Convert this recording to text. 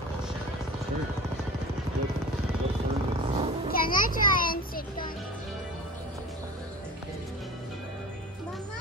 Can I try and sit on? Mama?